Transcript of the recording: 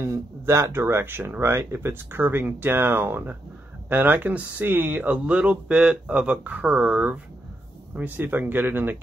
In that direction, right? If it's curving down. And I can see a little bit of a curve. Let me see if I can get it in the